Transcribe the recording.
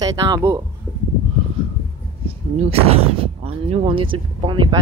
Être en bas. Nous, on est sur le pont des.